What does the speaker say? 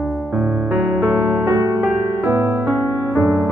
(no speech)